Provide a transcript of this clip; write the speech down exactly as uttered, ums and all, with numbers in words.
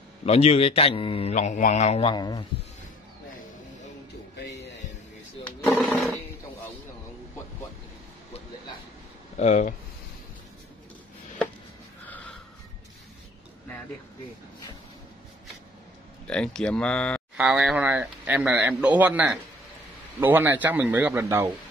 Nó như cái cành lòng ngoằng lòng ngoằng. Này, ông, ông chủ cây này ngày xưa ông cứ trong ống rồi ông cuộn cuộn cuộn dễ lại. Ờ. Nè đẹp ghê. Để anh kiếm uh... Hai em hôm nay em là em Đỗ Huân này. Đỗ Huân này chắc mình mới gặp lần đầu.